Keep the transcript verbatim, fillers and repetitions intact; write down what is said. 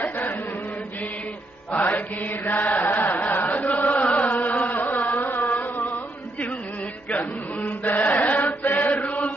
தஞ்சி பகிராதோ. கந்த பெரும்.